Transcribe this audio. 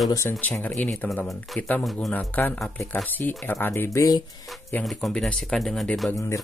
Resolution Changer ini teman-teman. Kita menggunakan aplikasi LADB yang dikombinasikan dengan debugging.